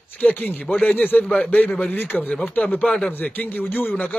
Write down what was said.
Sikia Kingi, boda yenyewe sasa hivi bei imebadilika mzee. Mafuta yamepanda mzee. Kingi hujui unakaa.